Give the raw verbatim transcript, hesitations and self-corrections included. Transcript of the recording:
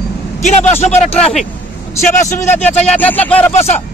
किन बस्नु पर्यो ट्राफिक? सेवा सुविधा दिएछ यातायातलाई, गएर बस।